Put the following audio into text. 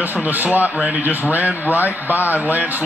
Just from the slot, Randy, just ran right by Lance.